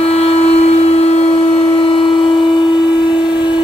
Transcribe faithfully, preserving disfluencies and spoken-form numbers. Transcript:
(no speech)